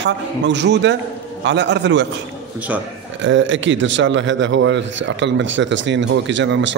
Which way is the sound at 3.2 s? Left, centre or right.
Right.